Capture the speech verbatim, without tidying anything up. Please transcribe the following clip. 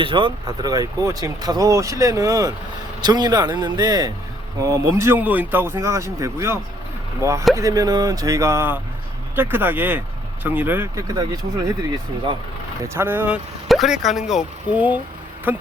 다 들어가 있고 지금 다소 실내는 정리를 안 했는데 어, 먼지 정도 있다고 생각하시면 되고요. 뭐 하게 되면은 저희가 깨끗하게 정리를 깨끗하게 청소를 해드리겠습니다. 네, 차는 크랙 가는 거 없고.